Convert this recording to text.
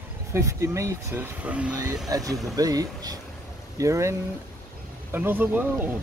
50 metres from the edge of the beach, you're in another world.